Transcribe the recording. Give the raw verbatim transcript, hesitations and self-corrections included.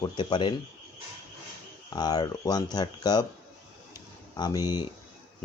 করতে পারেন। আর one third cup আমি।